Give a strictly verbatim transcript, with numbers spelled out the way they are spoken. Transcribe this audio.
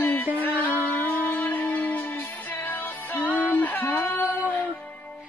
Down somehow.